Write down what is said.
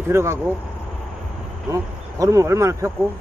들어가고, 거름을 얼마나 폈고.